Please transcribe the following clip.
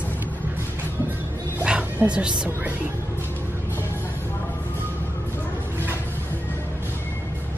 Oh, those are so pretty.